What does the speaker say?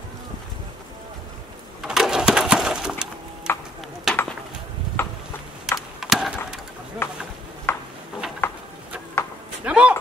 Nyamuk.